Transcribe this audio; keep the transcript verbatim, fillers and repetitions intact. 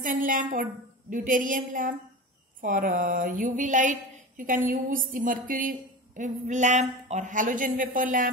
Lamp or deuterium lamp. For uh, U V light, you can use the mercury lamp or halogen vapor lamp.